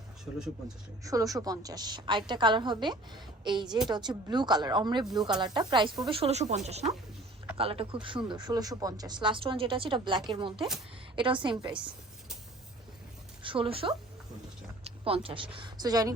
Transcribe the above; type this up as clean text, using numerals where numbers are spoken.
1650 টাকা। 1650। আরেকটা কালার হবে এই যে, এটা হচ্ছে ব্লু কালার, অমরে ব্লু কালারটা, প্রাইস পড়বে 1650 না? কালারটা খুব সুন্দর, 1650। লাস্ট ওয়ান যেটা আছে এটা ব্ল্যাকের মধ্যে, এটাও same price 1650। So জানি।